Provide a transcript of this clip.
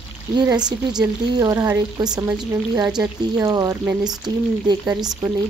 ये रेसिपी जल्दी और हर एक को समझ में भी आ जाती है और मैंने स्टीम देकर इसको नहीं।